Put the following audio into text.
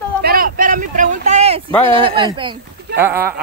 Pero mi pregunta es, ¿si se la devuelven?